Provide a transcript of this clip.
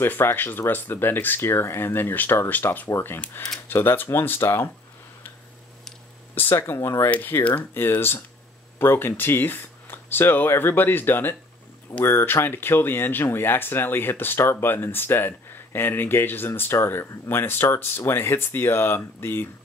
It fractures the rest of the Bendix gear, and then your starter stops working. So that's one style. The second one right here is broken teeth. So everybody's done it. We're trying to kill the engine. We accidentally hit the start button instead, and it engages in the starter. When it starts, when it hits the